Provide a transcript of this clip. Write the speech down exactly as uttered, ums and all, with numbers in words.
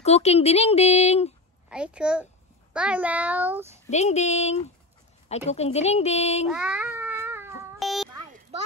Cooking dinengdeng. I cook marshmallows. Ding ding. I cooking dinengdeng. Bye.